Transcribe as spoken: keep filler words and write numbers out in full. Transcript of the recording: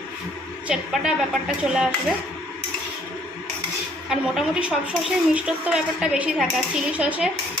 চটপটা ব্যাপারটা চলে আসবে। আর মোটামুটি সব সসে মিষ্টত্ব ব্যাপারটা বেশি থাকে, আর চিলি সসে।